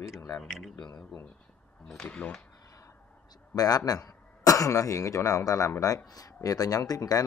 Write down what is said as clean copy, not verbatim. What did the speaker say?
Biết đường làm không biết đường ở cùng một tịt luôn. BS nè, nó hiện cái chỗ nào chúng ta làm rồi đấy. Bây giờ ta nhấn tiếp một cái.